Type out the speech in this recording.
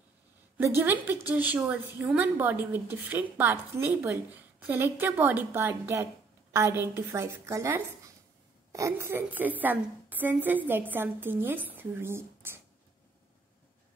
The given picture shows human body with different parts labeled. Select the body part that identifies colors and senses that something is sweet.